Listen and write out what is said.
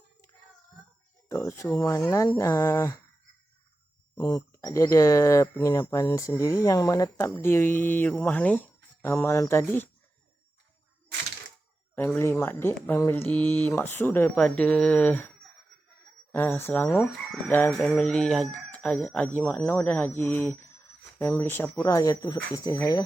Tok Sumanan dia ada penginapan sendiri yang menetap di rumah ni malam tadi. Family Mak Dek, family Mak Su daripada Selangor dan family Haji Makno dan Haji family Syapura, iaitu isteri saya.